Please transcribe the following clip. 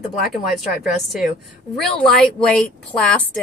The black and white striped dress too. Real lightweight plastic.